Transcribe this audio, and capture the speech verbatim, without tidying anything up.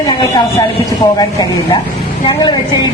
ഞങ്ങൾക്ക് അവസാനിപ്പിച്ച് പോകാൻ കഴിയില്ല. ഞങ്ങൾ വെച്ച ഈ.